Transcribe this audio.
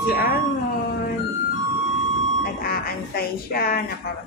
Si Almond. Nag-aantay siya.